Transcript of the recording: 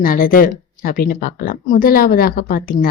நல்லது அப்படின்னு பார்க்கலாம். முதலாவதாக பார்த்தீங்க.